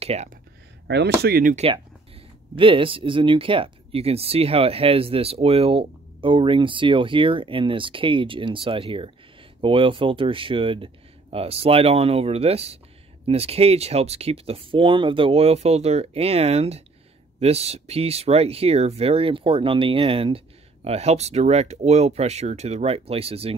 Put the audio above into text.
Cap. All right, let me show you a new cap. This is a new cap. You can see how it has this oil O-ring seal here and this cage inside here. The oil filter should slide on over this, and this cage helps keep the form of the oil filter, and this piece right here, very important on the end, helps direct oil pressure to the right places in.